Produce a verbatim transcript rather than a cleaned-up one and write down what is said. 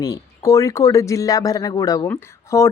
കോഴിക്കോട് ജില്ലാ ഭരണകൂടവും.